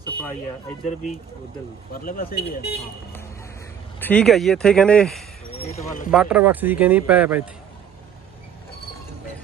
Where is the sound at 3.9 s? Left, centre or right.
Centre.